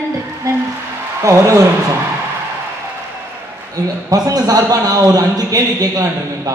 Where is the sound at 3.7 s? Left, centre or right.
Right.